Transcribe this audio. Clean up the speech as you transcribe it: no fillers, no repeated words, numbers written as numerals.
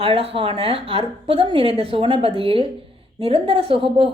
அழகான அற்புதம் நிறைந்த சுவனபதியில் நிரந்தர சுகபோக.